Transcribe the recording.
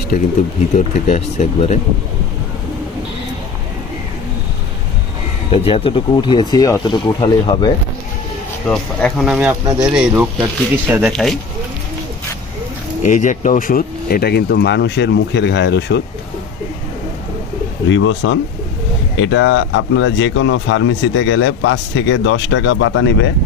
এটা কিন্তু ভিতর থেকে আসছে একবারে। তো যতটুকু উঠিয়েছি অতটুকু উঠালেই হবে। তো এখন আমি আপনাদের এই রোগটার চিকিৎসা দেখাই। এই যে একটা ওষুধ, এটা কিন্তু মানুষের মুখের ঘায়ের ওষুধ, রিবোসন। এটা আপনারা যে কোনো ফার্মেসিতে গেলে 5 থেকে 10 টাকা পাতা নেবে।